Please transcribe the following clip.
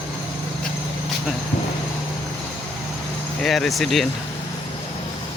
Air resident.